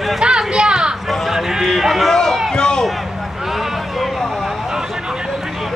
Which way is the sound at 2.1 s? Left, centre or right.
Centre.